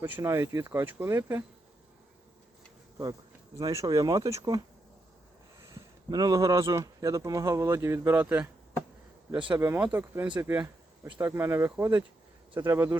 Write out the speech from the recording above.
Починають відкачку липи. Так, знайшов я маточку. Минулого разу я допомагав Володі відбирати для себе маток. В принципі, ось так в мене виходить. Це треба дуже.